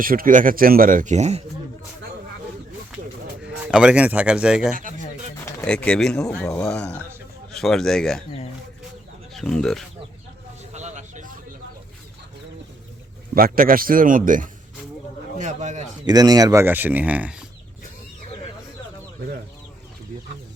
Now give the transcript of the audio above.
শুটকি রাখার চেম্বার আর কি। হ্যাঁ, আবার এখানে থাকার জায়গা, এই কেবিন। ও বাবা, শোয়ার জায়গা সুন্দর। বাঘটা আসছিল ওর মধ্যে? ইদানিং আর বাঘ আসেনি। হ্যাঁ।